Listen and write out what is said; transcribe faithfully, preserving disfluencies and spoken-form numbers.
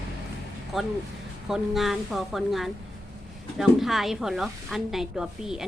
คนคนงานพอคนงาน ลองทายพอเหรออันไหนตัวปี้